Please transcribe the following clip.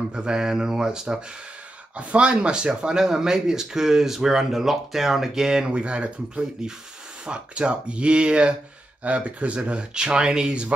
Campervan and all that stuff. I find myself, I don't know, maybe it's because we're under lockdown again. We've had a completely fucked up year because of the Chinese